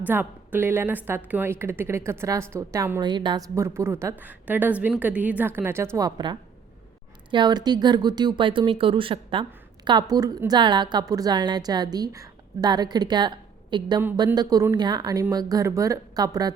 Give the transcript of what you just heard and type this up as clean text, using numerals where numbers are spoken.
झाकलेल्या नसतात किंवा इकडे तिकडे कचरा असतो, त्यामुळेही डास भरपूर होतात. तर डस्टबिन कधीही झाकणाच्याच वापरा. यावरती घरगुती उपाय तुम्ही करू शकता. कापूर जाळा. कापूर जाळण्याच्या आधी दारं खिडक्या एकदम बंद करून घ्या आणि मग घरभर कापुराचा.